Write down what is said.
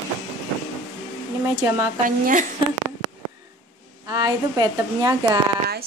Ini meja makannya. Ah, itu bathtubnya guys.